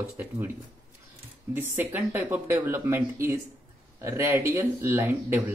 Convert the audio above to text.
Watch that video. The second type of development is radial line development.